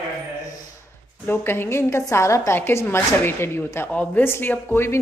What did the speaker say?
लोग कहेंगे इनका सारा package much awaited ही होता है। ऑब्वियसली अब कोई भी।